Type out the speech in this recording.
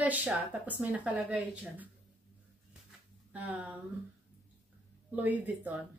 Siya, tapos may nakalagay dyan. Louis Vuitton.